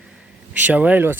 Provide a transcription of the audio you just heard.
Щавель.